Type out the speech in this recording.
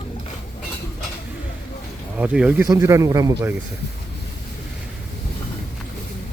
아주 열기 손질하는 걸 한번 봐야겠어요.